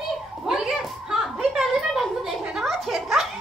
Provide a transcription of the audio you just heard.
मिल गया? हाँ भाई, पहले ना ढंग से देख लेना। हाँ, छेद का।